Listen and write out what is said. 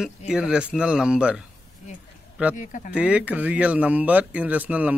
Irrational number, प्रत्येक real number irrational number.